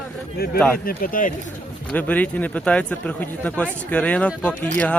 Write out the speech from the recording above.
Ви беріть, не питайтеся. Ви беріть і не питайтеся, приходіть на Косівський ринок, поки є.